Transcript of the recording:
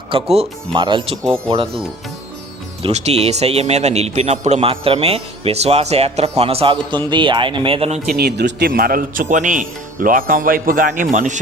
పక్కకు మరల్చుకోకూడదు. దృష్టి యేసయ్య మీద నిలిపినప్పుడు మాత్రమే విశ్వాసయాత్ర కొనసాగుతుంది. ఆయన మీద నుంచి నీ దృష్టి మరల్చుకొని లోకం వైపు కానీ మనుషుల